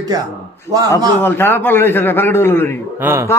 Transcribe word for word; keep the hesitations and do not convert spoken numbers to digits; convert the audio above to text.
అప్పుడు వాళ్ళు చాలా పనులు వేశారు పెరగడలోని.